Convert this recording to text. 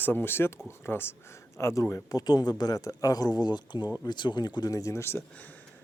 Саму сітку, раз. А друге, потім ви берете агроволокно, від цього нікуди не дінешся.